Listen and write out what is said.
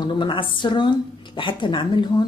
ومنعصرهم لحتى نعملهم.